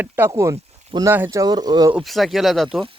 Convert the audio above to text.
टाकून पुन्हा ह्याच्यावर उपसा केला जातो.